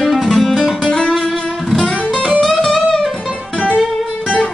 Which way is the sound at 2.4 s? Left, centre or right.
Centre.